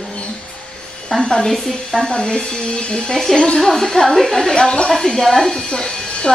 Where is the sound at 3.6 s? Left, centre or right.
Centre.